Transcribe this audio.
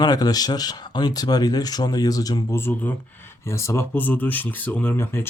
Arkadaşlar, an itibariyle şu anda yazıcım bozuldu. Yani sabah bozuldu. Şimdi size onarım yapmaya